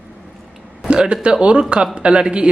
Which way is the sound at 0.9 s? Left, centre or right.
Right.